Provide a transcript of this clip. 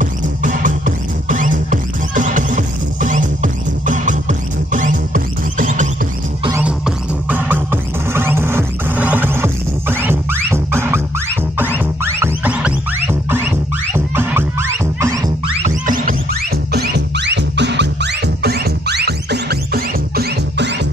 (no speech)